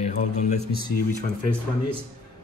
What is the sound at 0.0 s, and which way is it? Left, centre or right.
Speech, left.